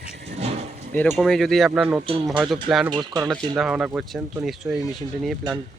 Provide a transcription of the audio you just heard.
এরকমই যদি আপনার নতুন হয়তো প্ল্যান্ট বোস করানোর চিন্তা ভাবনা করছেন, তো নিশ্চয়ই এই মেশিনটি নিয়ে প্ল্যান।